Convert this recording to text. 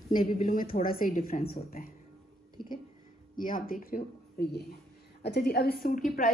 Navy blue में थोड़ा सा ही डिफरेंस होता है, ठीक है। ये आप देख रहे हो, ये है। अच्छा जी, अब इस सूट की प्राइस।